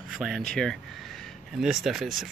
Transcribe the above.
flange here. And this stuff is